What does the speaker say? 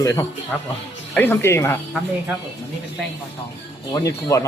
เลยเนาะ ครับผม อันนี้ทำเองนะฮะ ทำเองครับผมอันนี้เป็นแป้งคอชอง โอ้นี่ครัวเนาะ